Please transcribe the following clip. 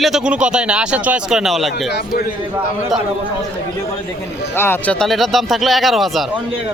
তো কোনো কথাই না, আসে চয়েস করে নেওয়া লাগবে। আচ্ছা, তাহলে এটার দাম থাকলো 11,000।